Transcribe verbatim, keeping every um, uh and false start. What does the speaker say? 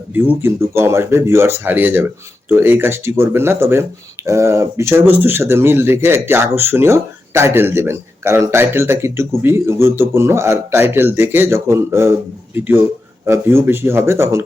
View কিন্তু কম আসবে, viewers হারিয়ে যাবে। তো এই কাজটি করবেন না। তবে বিষয়বস্তুর সাথে মিল রেখে একটি আকর্ষণীয় টাইটেল দেবেন, কারণ টাইটেলটা কিন্তু খুবই গুরুত্বপূর্ণ। আর টাইটেল দেখে যখন ভিডিও ভিউ বেশি হবে তখন।